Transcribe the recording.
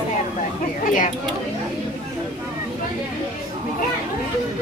Yeah.